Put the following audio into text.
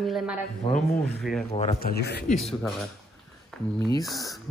Mila é maravilhosa. Vamos ver agora. Tá difícil, galera. Miss.